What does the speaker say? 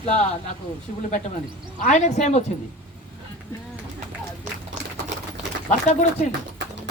ఇట్లా నాకు శివులు పెట్టమని ఆయనకు సేమ్ వచ్చింది, భర్త కూడా వచ్చింది.